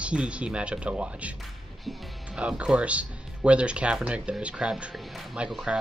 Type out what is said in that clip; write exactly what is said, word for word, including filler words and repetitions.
Key, key matchup to watch. Uh, of course, where there's Kaepernick, there is Crabtree. Uh, Michael Crabtree.